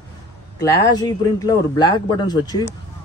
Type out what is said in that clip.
கிளாசி பிரிண்ட்ல ஒரு black buttons வச்சு.